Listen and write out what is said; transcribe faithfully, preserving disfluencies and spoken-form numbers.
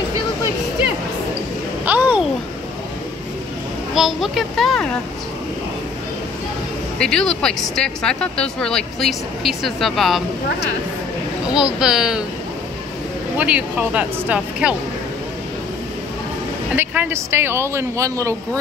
They look like sticks. Oh, well, look at that. They do look like sticks. I thought those were like pieces of, um, Grass. Well, the, what do you call that stuff? Kelp. And they kind of stay all in one little group.